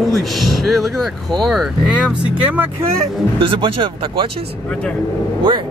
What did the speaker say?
Holy shit, look at that car. Damn, si quema, qué? There's a bunch of tacuaches? Right there. Where?